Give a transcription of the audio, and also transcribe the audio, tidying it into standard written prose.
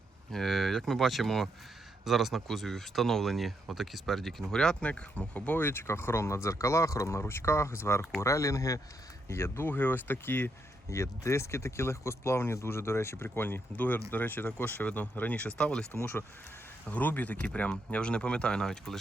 Як ми бачимо, зараз на кузові встановлені отакі спереді кінгурятник, мухобоєчка, хром на дзеркалах, хром на ручках, зверху релінги, є дуги ось такі, є диски такі легкосплавні, дуже, до речі, прикольні. Дуги, до речі, також ще видно раніше ставились, тому що грубі такі прям, я вже не пам'ятаю навіть, коли.